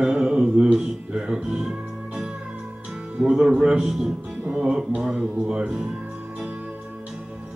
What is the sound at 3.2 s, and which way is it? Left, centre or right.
Speech, right.